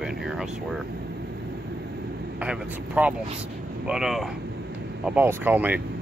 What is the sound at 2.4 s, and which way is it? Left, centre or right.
Speech, centre.